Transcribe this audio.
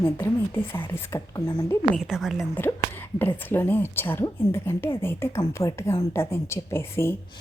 ఇద్దరం అయితే శారీస్ కట్టుకున్నామండి. మిగతా వాళ్ళందరూ డ్రెస్లోనే వచ్చారు, ఎందుకంటే అదైతే కంఫర్ట్గా ఉంటుందని చెప్పేసి.